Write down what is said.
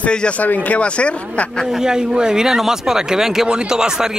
Ustedes ya saben qué va a ser. Ay, ay, güey, mira nomás para que vean qué bonito va a estar.